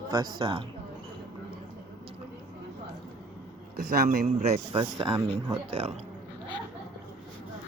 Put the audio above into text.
Kasama yung breakfast sa aming hotel.